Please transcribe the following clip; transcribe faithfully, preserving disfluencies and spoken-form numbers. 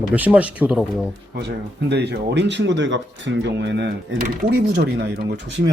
막 몇십 마리씩 키우더라고요. 맞아요. 근데 이제 어린 친구들 같은 경우에는 애들이 꼬리부절이나 이런 걸 조심해야.